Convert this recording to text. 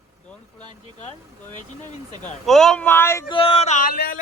दोन फुलांची काळ, गोव्याची नवीन सकाळ. ओ my God, आले.